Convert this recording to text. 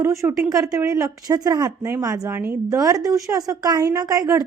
Shooting करते वेळी लक्षच राहत नाही माझं आणि दर दिवशी असं काही ना काही घडतं.